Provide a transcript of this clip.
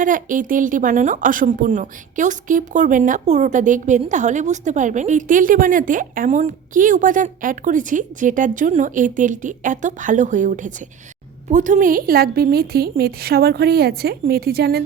এই তেলটি বানানো অসম্পূর্ণ। কেউ স্কিপ করবেন না, পুরোটা দেখবেন, তাহলে বুঝতে পারবেন এই তেলটি বানাতে এমন কি উপাদান অ্যাড করেছি যেটার জন্য এই তেলটি এত ভালো হয়ে উঠেছে। প্রথমেই লাগবে মেথি। মেথি সবার ঘরেই আছে। মেথি জানেন।